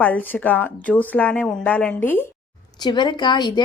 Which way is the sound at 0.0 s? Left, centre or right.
Centre.